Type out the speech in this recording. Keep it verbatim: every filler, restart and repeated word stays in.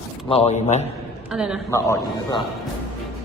มาออกอีกไหม อะไรนะ มาออกอีกหรือเปล่า